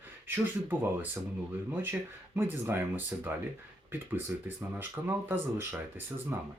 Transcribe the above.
Що ж відбувалося минулої ночі, ми дізнаємося далі. Підписуйтесь на наш канал та залишайтеся з нами.